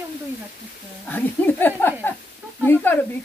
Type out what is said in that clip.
엉덩이 같았어요. 아니, 네. 밀가루.